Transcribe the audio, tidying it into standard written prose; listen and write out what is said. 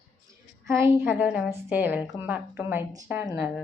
Hi, hello, నమస్తే, welcome back to my channel.